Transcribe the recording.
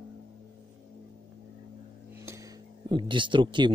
Деструктивный.